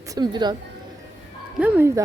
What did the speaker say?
Bir an. Değil mi?